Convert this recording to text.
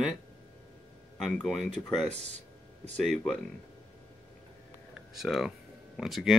It, I'm going to press the save button. So once again,